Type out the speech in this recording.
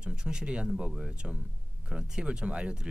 좀 충실히 하는 법을 좀 그런 팁을 좀 알려드릴.